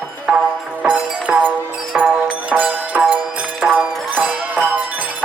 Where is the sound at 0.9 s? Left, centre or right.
Centre.